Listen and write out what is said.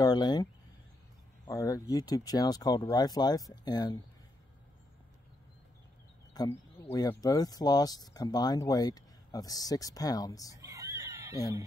Arlene. Our YouTube channel is called Rife Life, and we have both lost combined weight of 6 pounds in